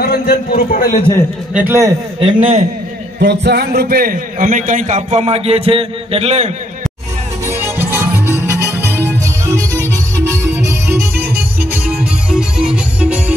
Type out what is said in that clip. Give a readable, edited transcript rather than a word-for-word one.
મનોરંજન પૂરું પાડેલું છે, એટલે એમને પ્રોત્સાહન રૂપે અમે કંઈક આપવા માંગીએ છીએ. એટલે.